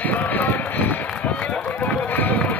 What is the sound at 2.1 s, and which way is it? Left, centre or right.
Run, left.